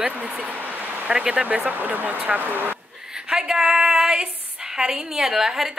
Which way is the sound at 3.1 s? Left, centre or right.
Centre.